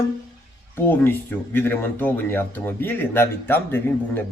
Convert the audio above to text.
Повністю відремонтовані автомобілі, навіть там, де він був не.